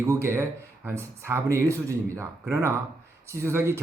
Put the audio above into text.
미국의 한 4분의 1 수준입니다. 그러나 시 주석이